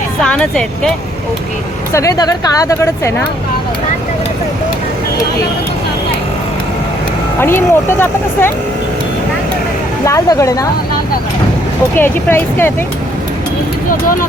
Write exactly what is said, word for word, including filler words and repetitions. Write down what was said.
सानच आहेत काय? ओके. सगळे दगड काळा दगडच आहे ना? ओके. आणि हे मोठं जातं कसं आहे? लाल दगड आहे ना? ओके. याची प्राइस काय आहे ते? दोन.